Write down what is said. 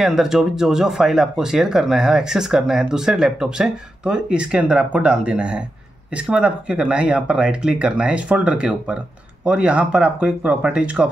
अंदर जो फाइल आपको शेयर करना है, एक्सेस करना है दूसरे लैपटॉप से, तो इसके अंदर आपको डाल देना है। इसके बाद आपको क्या करना है, यहाँ पर राइट क्लिक करना है इस फोल्डर के ऊपर और यहाँ पर आपको एक प्रॉपर्टीज का।